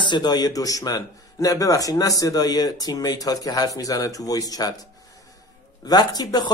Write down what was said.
صدای دشمن، نه ببخشید، نه صدای teammate ات که حرف می‌زنن تو voice chat. وقتی بخوای.